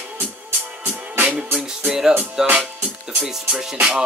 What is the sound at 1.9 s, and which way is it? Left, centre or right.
Speech, centre.